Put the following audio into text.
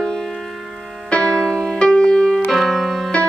(no speech)